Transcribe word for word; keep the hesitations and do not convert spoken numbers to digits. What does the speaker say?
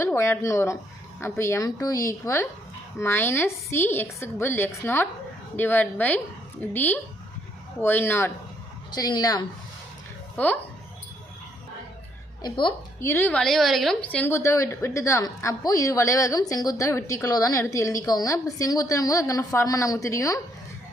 Y நாட்னு வரும். அப்போ M two equal minus C எக்ஸுக்கு பதில் x naught divide by d y naught, சரிங்களா? இப்போது இப்போது இரு வளைவரைகளும் செங்குத்தாக வெட்டு வெட்டுதான். அப்போது இரு வளைவரைகளும் செங்குத்தாக வெட்டிக்கலோ தான் எடுத்து எழுதிக்கோங்க. இப்போ செங்குத்தும் போது அதுக்கான ஃபார்முலா நமக்கு தெரியும்.